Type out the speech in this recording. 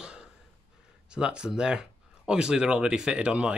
So that's them there. Obviously they're already fitted on mine.